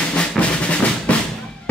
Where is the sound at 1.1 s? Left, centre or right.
Left.